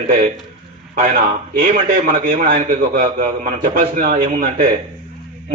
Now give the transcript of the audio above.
అంటే ఆయన ఏమంటే మనకి ఆయనకి ఒక మనం చెప్పాల్సిన ఏముందంటే.